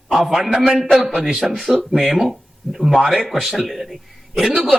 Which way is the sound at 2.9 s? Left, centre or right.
Centre.